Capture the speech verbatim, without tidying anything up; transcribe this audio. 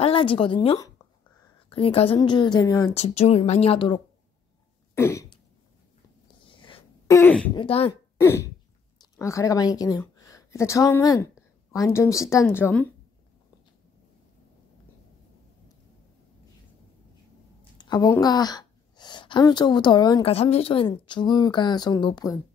빨라지거든요. 그러니까 삼 주 되면 집중을 많이 하도록. 일단 아, 가래가 많이 끼네요. 일단 처음은 완전 쉽다는 점. 아, 뭔가 삼십 초부터 어려우니까 삼십 초에는 죽을 가능성 높은.